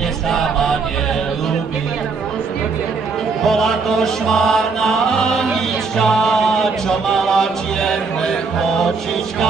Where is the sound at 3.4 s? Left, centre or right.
Centre.